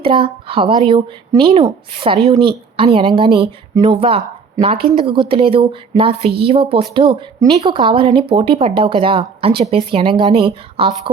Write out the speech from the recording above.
How are you, నేను సరయుని అని అనగానే, నువ్వా, నాకెందుకు గుర్తులేదు, నా CEO post నీకు కావాలని పోటీ పడ్డావు కదా అని చెప్పేసి అనగానే, ఆఫ్.